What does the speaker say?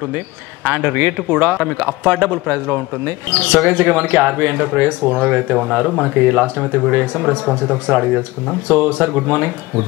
ఉంటుంది. And rate కూడా మీకు అఫోర్డబుల్ ప్రైస్లో ఉంటుంది. సో గైస్, ఇక్కడ మనకి RB enterprises owner అయితే ఉన్నారు. మనకి లాస్ట్ టైం అయితే వీడియో చేసాం, రెస్పాన్స్ అయితే ఒకసారి అడిగి తెలుసుకుందాం. So sir, good morning. Good.